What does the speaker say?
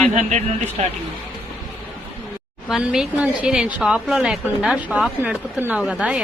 100 నుండి starting. One week నుంచి నేను షాప్ లో లేకుండా షాప్ నడుపుతున్నావు కదా.